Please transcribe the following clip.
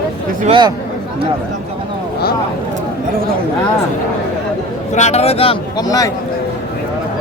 বেশি ভাই? তোর 18 দাম কম নাই।